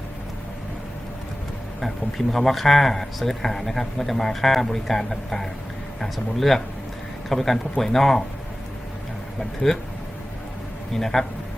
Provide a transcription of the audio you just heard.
ผมพิมพ์คำว่าค่า search หานะครับ ก็จะมาค่าบริการต่างๆสมมุติเลือก ค่าบริการผู้ป่วยนอก บันทึก นี่นะครับ